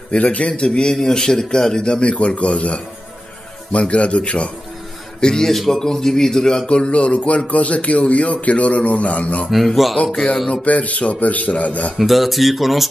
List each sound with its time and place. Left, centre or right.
0.2 s speech: left
0.5 s a man's voice: left
2.1 s a man's voice: left
5.2 s speech: centre
6.7 s speech: left
10.1 s a man's voice: left
10.5 s a man's voice: left
12.0 s speech: centre